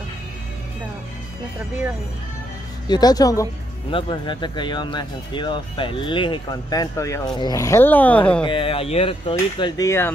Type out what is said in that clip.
De nuestras vidas. ¿Y usted, Chongo? No, pues fíjate que yo me he sentido feliz y contento, viejo. Hello. Porque ayer todito el día.